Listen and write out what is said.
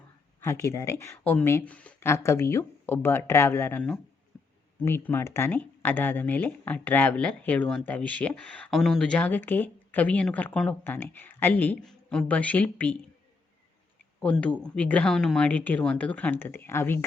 ಹಾಕಿದ್ದಾರೆ. ಒಮ್ಮೆ ಆ ಕವಿಯು ಒಬ್ಬ ಟ್ರಾವೆಲರನ್ನು ಮೀಟ್ ಮಾಡ್ತಾನೆ. ಅದಾದ ಮೇಲೆ ಆ ಟ್ರಾವೆಲರ್ ಹೇಳುವಂಥ ವಿಷಯ, ಅವನೊಂದು ಜಾಗಕ್ಕೆ ಕವಿಯನ್ನು ಕರ್ಕೊಂಡು ಹೋಗ್ತಾನೆ. ಅಲ್ಲಿ ಒಬ್ಬ ಶಿಲ್ಪಿ ಒಂದು ವಿಗ್ರಹವನ್ನು ಮಾಡಿಟ್ಟಿರುವಂಥದ್ದು ಕಾಣ್ತದೆ. ಆ ವಿಗ್ರಹ.